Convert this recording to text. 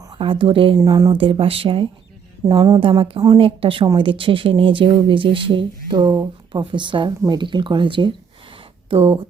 আদরের ননদের বাসায়। ননদ আমাকে অনেকটা সময় দিচ্ছে, সে নিজেও বিজি, সে তো প্রফেসর মেডিকেল কলেজের। তো।